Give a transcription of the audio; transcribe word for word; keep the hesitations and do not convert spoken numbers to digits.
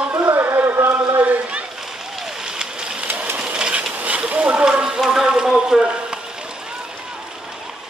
De rijder aan de leiding. De voorzorg van Geldermalsen.